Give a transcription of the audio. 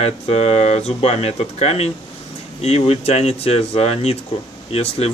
Зубами этот камень, и вы тянете за нитку. Если